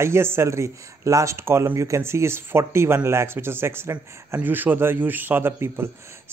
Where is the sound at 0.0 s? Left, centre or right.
Right.